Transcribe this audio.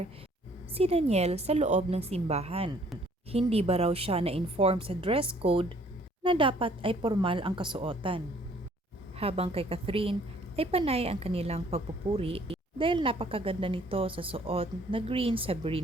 si Daniel sa loob ng simbahan. Hindi ba raw siya na-inform sa dress code na dapat ay formal ang kasuotan? Habang kay Kathryn ay panay ang kanilang pagpupuri dahil napakaganda nito sa suot na green.